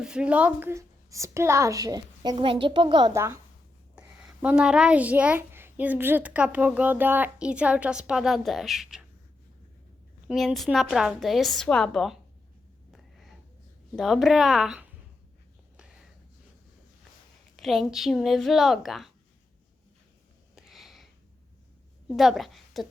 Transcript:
Vlog z plaży, jak będzie pogoda. Bo na razie jest brzydka pogoda i cały czas pada deszcz. Więc naprawdę jest słabo. Dobra. Kręcimy vloga. Dobra, to